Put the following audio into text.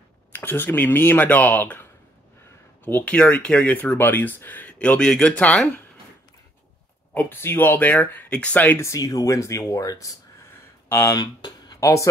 It's just going to be me and my dog. We'll carry you through, buddies. It'll be a good time. Hope to see you all there. Excited to see who wins the awards. Also,